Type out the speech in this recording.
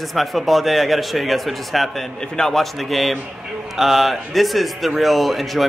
It's my football day. I got to show you guys what just happened. If you're not watching the game, this is the real enjoyment.